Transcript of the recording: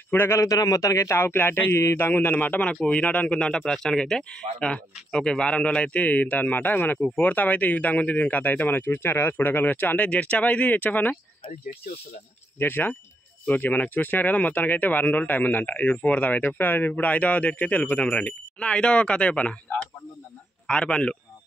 చూడగలుగుతున్నాం మొత్తానికి అయితే ఆవు క్లారిటీ ఈ విధంగా ఉందన్నమాట. మనకు ఈనాడానికి ఉందంట ప్రస్తుతానికి అయితే. ఓకే, వారం రోజులు అయితే ఇంత అనమాట. మనకు ఫోర్త్ అయితే ఈ విధంగా ఉంది. దీని కథ అయితే మనం చూసినారు కదా, చూడగలగచ్చు. అంటే జెర్సీ ఇది హెచ్ఎఫ్ అన్న? అది జెర్సీ వస్తుంది అన్న. జెర్సీ. ఓకే, మనకు చూసినారు కదా, మొత్తానికి అయితే వారం రోజులు టైం ఉందంట. ఇప్పుడు ఫోర్త్ అయితే ఇప్పుడు ఐదవ డేట్కి అయితే వెళ్ళిపోతాం రండి అన్న. ఐదవ కథ చెప్పనా? 6 పండ్లు ఉందన్న. 6 పండ్లు.